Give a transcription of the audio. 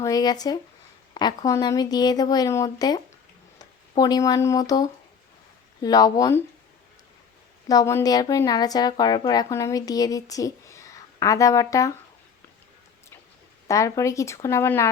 হয়ে গেছে। এখন আমি দিয়ে দেবো এর মধ্যে পরিমাণ মতো লবণ। লবণ দেওয়ার পরে নাড়াচাড়া করার পর এখন আমি দিয়ে দিচ্ছি আদা বাটা। তারপরে কিছুক্ষণ আবার।